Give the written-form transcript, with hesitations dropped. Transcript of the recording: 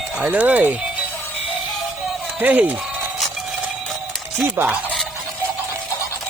ไปเลย เฮ้ย ชีบะ